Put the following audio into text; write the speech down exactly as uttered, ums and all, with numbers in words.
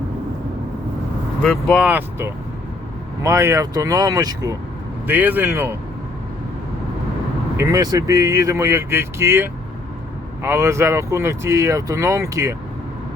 Вебасто має автономочку дизельну. І ми собі їдемо як дядьки, але за рахунок тієї автономки.